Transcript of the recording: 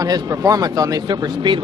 On his performance on these super speedways.